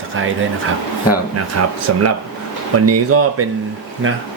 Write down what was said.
Subscribe ด้วยนะครับ ครับ นะครับสำหรับวันนี้ก็เป็นนะ